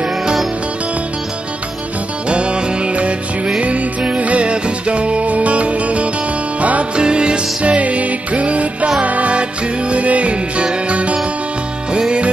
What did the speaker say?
Wanna let you in through heaven's door. How do you say goodbye to an angel? When